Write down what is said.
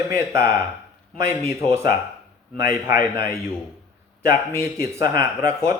เมตตาไม่มีโทสะในภายในอยู่ จักมีจิตสหรคต